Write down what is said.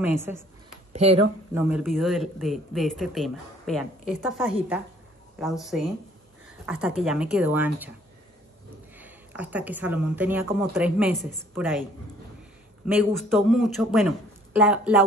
Meses, pero no me olvido de este tema. Vean, esta fajita la usé hasta que ya me quedó ancha. Hasta que Salomón tenía como 3 meses por ahí. Me gustó mucho. Bueno, la